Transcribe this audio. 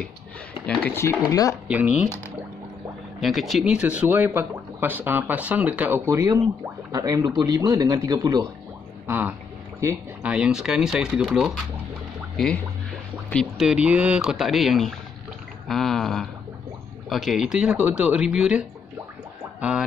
Yang kecil pula yang ni. Yang kecil ni sesuai pasang dekat aquarium RM25 dengan 30. Okey. Yang sekarang ni saiz 30. Okey. Filter dia, kotak dia yang ni. Okey, itu je lah untuk review dia.